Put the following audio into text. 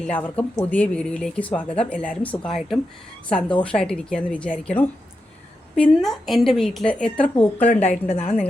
എല്ലാവർക്കും പുതിയ വീഡിയോയിലേക്ക് സ്വാഗതം. എല്ലാവരും സുഖമായിട്ടും സന്തോഷമായിട്ടിരിക്കുകയെന്ന് വിചാരിക്കണം. ഇന്ന് എന്റെ വീട്ടിൽ എത്ര പൂക്കളുണ്ടായിട്ടുണ്ടെന്നാണ് നിങ്ങൾ